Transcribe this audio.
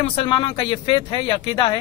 मुसलमानों का ये फेथ है, ये अकीदा है।